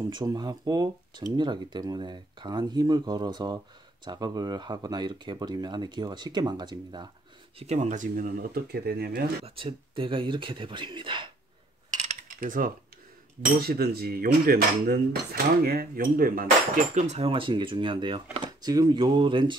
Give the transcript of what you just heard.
촘촘하고 정밀하기 때문에 강한 힘을 걸어서 작업을 하거나 이렇게 해버리면 안에 기어가 쉽게 망가집니다. 쉽게 망가지면 어떻게 되냐면 라쳇대가 이렇게 돼버립니다. 그래서 무엇이든지 용도에 맞는 상황에 용도에 맞게끔 사용하시는 게 중요한데요. 지금 요 렌치